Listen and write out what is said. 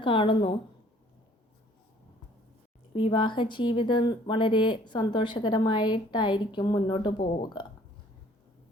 കാണുന്നു. വിവാഹ ജീവിതം വളരെ സന്തോഷകരമായിട്ടായിരിക്കും മുന്നോട്ട് പോവുക.